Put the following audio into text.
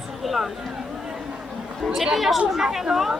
যেটাই আসুক না কেন।